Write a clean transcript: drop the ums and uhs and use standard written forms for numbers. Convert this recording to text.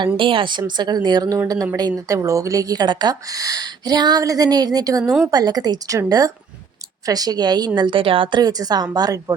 Sunday ആശംസകൾ നേർന്നുകൊണ്ട് നമ്മുടെ ഇന്നത്തെ വ്ളോഗിലേക്ക് കടക്കാം. രാവിലെ തന്നെ എഴുന്നേറ്റ് വന്നു, പല്ലൊക്കെ തേച്ചിട്ടുണ്ട്, ഫ്രഷൊക്കെ ആയി. ഇന്നലത്തെ രാത്രി വെച്ച സാമ്പാർ ഇരിപ്പുണ്ട്.